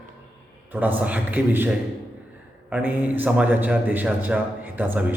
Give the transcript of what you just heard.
थोडासा हटके विषय आणि समाजाच्या, देशाच्या हिताचा विषय.